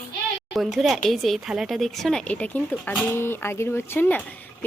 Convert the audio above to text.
বন্ধুরা, এই যে এই থালাটা দেখছো না, এটা কিন্তু আমি আগের বছর না।